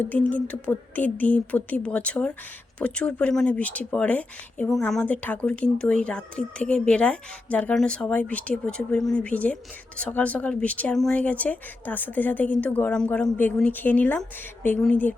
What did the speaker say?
দিন কিন্তু প্রতিদিন প্রতি বছর প্রচুর পরিমাণে বৃষ্টি পড়ে এবং আমাদের ঠাকুর কিন্তু ওই রাত্রির থেকে বেরায়, যার কারণে সবাই বৃষ্টি প্রচুর পরিমাণে ভিজে। তো সকাল সকাল বৃষ্টি আরম্ভ হয়ে গেছে, তার সাথে সাথে কিন্তু গরম গরম বেগুনি খেয়ে নিলাম। বেগুনি দিয়ে।